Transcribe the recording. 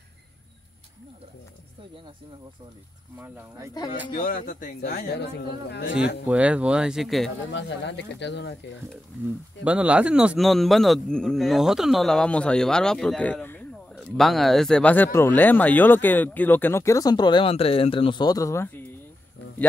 No, gracias. Estoy bien así, mejor solito. Mala onda. Ay, peor hasta te engañan. Soltero sin compromiso. Sí, pues, vos ahí sí que. Tal vez más adelante cachas una que. Bueno, la hacen, no, bueno, nosotros no la vamos a llevar, va, porque va a ser problema. Yo lo que no quiero son problemas entre nosotros, va. Sí.